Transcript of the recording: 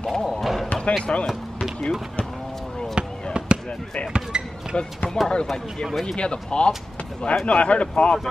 Ball. I was playing Starland with you. Oh. Yeah, and then bam. But from what I heard, it's like when you hear the pop, it's like I heard a pop.